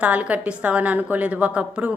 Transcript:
తాళి కట్టిస్తావని అనుకోలేదు. ఒకప్పుడు.